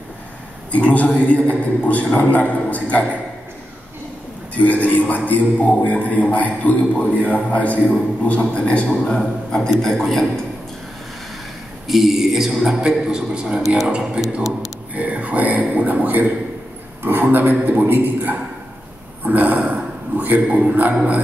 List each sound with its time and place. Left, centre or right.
0.7 s a man's voice: left
4.6 s a man's voice: left; by 10.4 s centre
11.9 s a man's voice: centre
12.8 s a man's voice: centre; by 20.9 s right